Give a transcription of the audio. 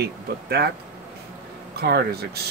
But that card is